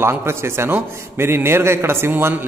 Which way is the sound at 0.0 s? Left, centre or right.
Right.